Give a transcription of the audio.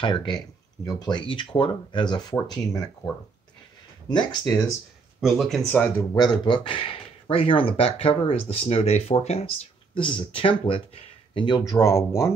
Entire game. You'll play each quarter as a 14-minute quarter. Next is we'll look inside the weather book. Right here on the back cover is the snow day forecast. This is a template, and you'll draw one